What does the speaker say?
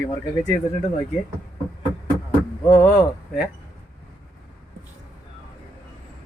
വർക്കൊക്കെ ചെയ്തിട്ടുണ്ട്, നോക്കിയേ. അമ്പോ.